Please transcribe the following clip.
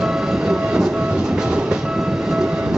(no speech)